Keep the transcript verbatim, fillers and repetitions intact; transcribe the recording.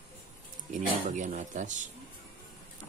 Ini ya bagian atas.